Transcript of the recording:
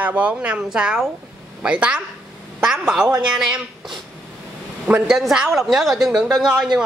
4 5 6 7 8. 8 bộ thôi nha anh em. Mình chân 6 lọc nhớt rồi chân đựng trưng thôi, nhưng mà.